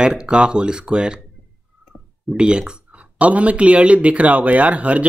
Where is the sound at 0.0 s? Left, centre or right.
Centre.